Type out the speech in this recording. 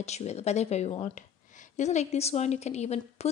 With whatever you want. Just like this one, you can even put